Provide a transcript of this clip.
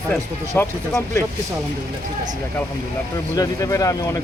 সব কিছু কমপ্লিট? সব কিছু আলহামদুলিল্লাহ ঠিক আছে। যাক আলহামদুলিল্লাহ, আপনার বুঝা দিতে পেরে আমি অনেক।